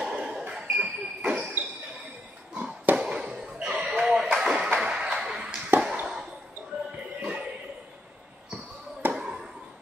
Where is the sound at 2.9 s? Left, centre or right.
Centre.